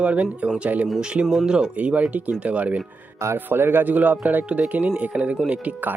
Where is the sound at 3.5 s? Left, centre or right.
Right.